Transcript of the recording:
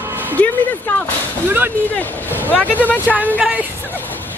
Give me the scarf. You don't need it. Welcome to my channel, guys.